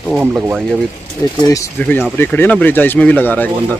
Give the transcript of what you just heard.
तो हम लगवाएंगे अभी। एक इस देखो यहाँ पर एक खड़ी है ना ब्रेजा, इसमें भी लगा रहा है एक बंदा।